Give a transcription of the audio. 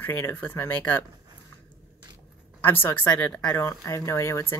Creative with my makeup. I'm so excited. I have no idea what's in.